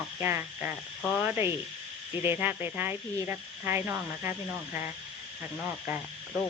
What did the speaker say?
จ้าก็พอได้สิได้ทักได้ทายพี่และทายน้องนะคะ พี่น้องค่ะข้างนอกก็โล่ง